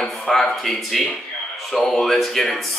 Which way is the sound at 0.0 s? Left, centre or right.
Centre.